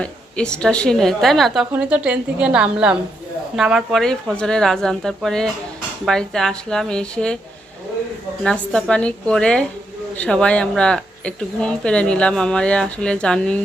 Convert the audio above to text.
স্টেশনে, তাই না? তখনই তো ট্রেন থেকে নামলাম, নামার পরেই ফজরের আজান। তারপরে বাড়িতে আসলাম, এসে নাস্তা পানি করে সবাই আমরা একটু ঘুম পেড়ে নিলাম। আমার আসলে জার্নি।